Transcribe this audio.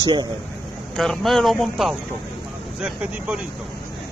Carmelo Montalto. Giuseppe Di Bonito.